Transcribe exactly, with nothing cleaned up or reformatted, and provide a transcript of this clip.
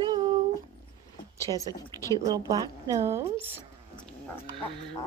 She has a cute little black nose.